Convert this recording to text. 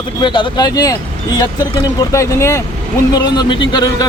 ಬದುಕಬೇಕು. ಅದಕ್ಕಾಗಿ ಈ ಎಚ್ಚರಿಕೆ ನಿಮ್ಗೆ ಕೊಡ್ತಾ ಇದ್ದೀನಿ. ಮುಂದೆ ಮೀಟಿಂಗ್ ಕರೀಬೇಕಾದ್ರೆ.